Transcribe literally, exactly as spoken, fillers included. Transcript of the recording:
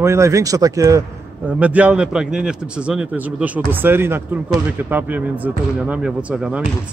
Moje największe takie medialne pragnienie w tym sezonie to jest, żeby doszło do serii na którymkolwiek etapie między Torunianami a Wrocławianami, bo